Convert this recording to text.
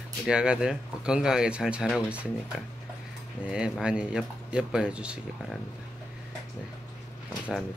우리 아가들 건강하게 잘 자라고 있으니까 네, 많이 예뻐해 주시기 바랍니다. 네, 감사합니다.